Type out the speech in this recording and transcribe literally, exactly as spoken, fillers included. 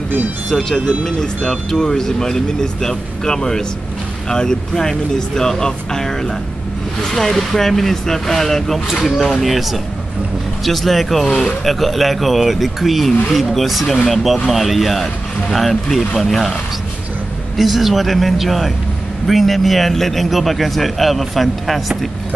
Things such as the Minister of Tourism or the Minister of Commerce or the Prime Minister of Ireland. Just like the Prime Minister of Ireland, come put him down here, so. Mm-hmm. Just like how, like how the Queen people go sit down in a Bob Marley yard mm-hmm. and play upon the harps. This is what them enjoy. Bring them here and let them go back and say, I have a fantastic.